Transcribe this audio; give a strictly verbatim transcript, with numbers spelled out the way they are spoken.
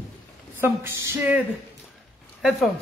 Some shit headphones.